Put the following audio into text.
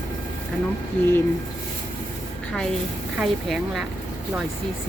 ขนมจีน ไข่แผงละ140